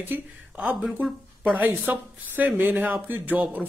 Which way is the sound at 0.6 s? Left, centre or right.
Centre.